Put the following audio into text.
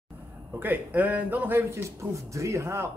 Oké, en dan nog eventjes proef 3H.